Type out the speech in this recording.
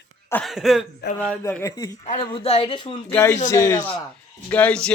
দেখাই। আরে বুদা, এটা শুনতে গাইস শেষ, গাইস।